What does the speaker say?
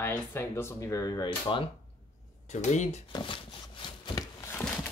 I think this will be very, very fun to read.